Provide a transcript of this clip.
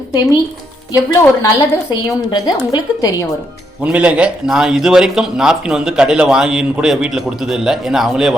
ஃபெமி எவ்வளோ ஒரு நல்லதை செய்யும்ன்றது உங்களுக்கு தெரிய வரும். உண்மையிலேங்க நான் இது வரைக்கும் நாப்கின் வந்து கடையில் வாங்கின்னு கூட வீட்டில் கொடுத்தது இல்லை. ஏன்னா அவங்களே.